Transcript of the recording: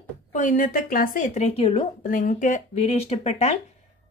അപ്പോൾ ഇന്നത്തെ ക്ലാസ് ഇത്രയൊക്കെയുള്ളൂ. അപ്പോൾ നിങ്ങൾക്ക് വീഡിയോ ഇഷ്ടപ്പെട്ടാൽ